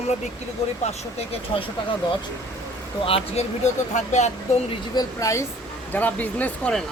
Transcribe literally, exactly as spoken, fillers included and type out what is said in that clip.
আমরা বিক্রি করি পাঁচশো থেকে ছয়শো টাকা গজ। তো আজকের ভিডিওতে থাকবে একদম রিজনেবল প্রাইস। যারা বিজনেস করেন।